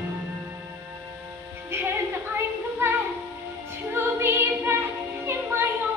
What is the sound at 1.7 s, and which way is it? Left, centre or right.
Music, right.